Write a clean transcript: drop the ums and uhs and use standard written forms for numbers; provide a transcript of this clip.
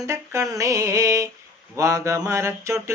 കണ്ണേ, വാഗമരച്ചോട്ടിൽ.